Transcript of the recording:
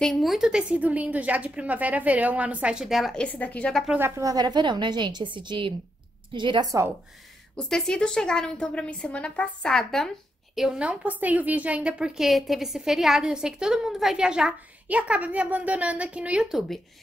Tem muito tecido lindo já de primavera-verão lá no site dela. Esse daqui já dá pra usar primavera-verão, né, gente? Esse de girassol. Os tecidos chegaram, então, pra mim semana passada. Eu não postei o vídeo ainda porque teve esse feriado e eu sei que todo mundo vai viajar e acaba me abandonando aqui no YouTube.